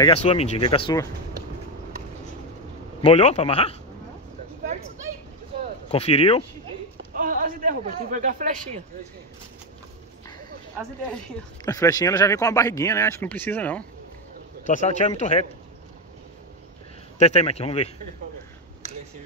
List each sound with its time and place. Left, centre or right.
0.0 s speech: centre
3.0 s speech: centre
5.9 s speech: centre
7.2 s a man's voice: right
11.6 s speech: centre
14.7 s speech: centre
17.2 s speech: centre